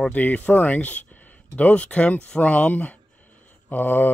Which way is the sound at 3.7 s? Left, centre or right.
Left.